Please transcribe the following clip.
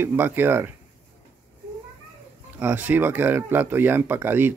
Va a quedar. Así va a quedar el plato ya empacadito.